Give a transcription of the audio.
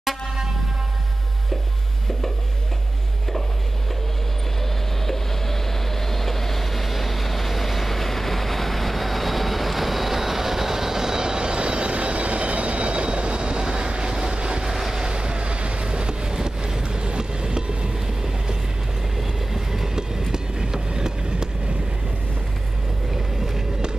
(no speech)